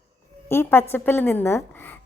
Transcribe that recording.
ഈ പച്ചപ്പിൽ നിന്ന്.